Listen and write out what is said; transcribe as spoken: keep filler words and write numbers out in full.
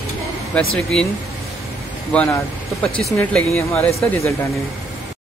Westergren one hour. तो पच्चीस minute लगेंगे हमारा इसका रिजल्ट आने में।